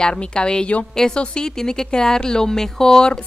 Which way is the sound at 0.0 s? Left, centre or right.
Left.